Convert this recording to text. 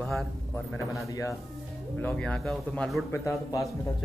बाहर और मैंने बना दिया ब्लॉग यहाँ का। वो तो माल रोड पे था तो पास में था।